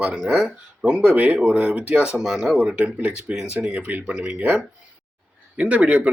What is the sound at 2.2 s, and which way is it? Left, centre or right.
Speech, centre.